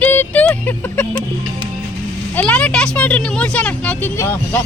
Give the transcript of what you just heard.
ಎಲ್ಲಾರು ಟೇಸ್ಟ್ ಮಾಡ್ರಿ ನೀವು ಮೂರು ಜನ, ನಾವು ತಿಂದ್ವಿ.